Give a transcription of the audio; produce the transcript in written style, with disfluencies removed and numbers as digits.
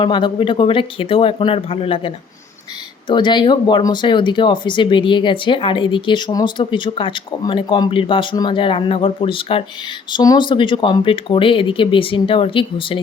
বাঁধাকপিটা খুব একটা খেতেও এখন আর ভালো লাগে না। তো যাই হোক, বরমশাই ওদিকে অফিসে বেরিয়ে গেছে, আর এদিকে সমস্ত কিছু কাজ মানে কমপ্লিট, বাসন মাজা, রান্নাঘর পরিষ্কার, সমস্ত কিছু কমপ্লিট করে এদিকে বেসিনটাও আর কি ঘষে।